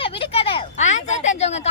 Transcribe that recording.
விடுகதை. ஆன்சர் தெரிஞ்சவங்க.